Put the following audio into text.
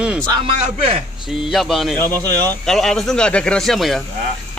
Sama kabeh. Siap, Bang nih. Ya, Mas ya. Kalau atas itu nggak ada garasi, Bang ya? Enggak.